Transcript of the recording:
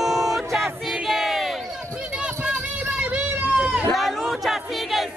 Lucha sigue. La lucha sigue.